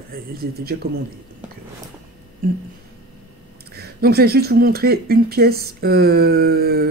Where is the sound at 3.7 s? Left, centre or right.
Right.